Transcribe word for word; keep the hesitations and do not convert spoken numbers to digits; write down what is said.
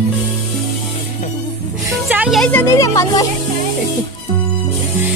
Sao vậy? Sao đi theo mình vậy?